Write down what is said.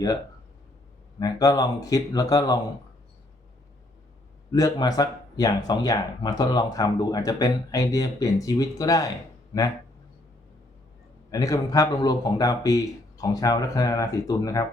เยอะ นะก็ลองคิดแล้วก็ลอง เลือกมาสักอย่างสองอย่างมาทดลองทำดูอาจจะเป็นไอเดียเปลี่ยนชีวิตก็ได้นะ อันนี้ก็เป็นภาพรวมๆของดาวปีของชาวลัคนาราศีตุลนะครับ